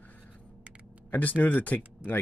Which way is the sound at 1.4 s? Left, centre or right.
Left.